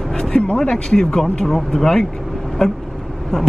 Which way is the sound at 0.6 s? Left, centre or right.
Left.